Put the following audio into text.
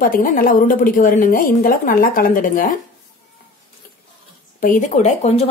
பார்த்தீங்கன்னா நல்லா உருண்டை பிடிக்க வரணுங்க. இந்த அளவுக்கு நல்லா கலந்துடுங்க. இப்போ இது கூட கொஞ்சம்